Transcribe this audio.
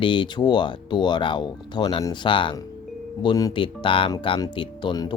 ดีชั่วตัวเราเท่านั้นสร้าง บุญติดตามกรรมติดตนทุก